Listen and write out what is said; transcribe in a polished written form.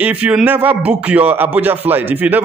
If you never book your Abuja flight, if you never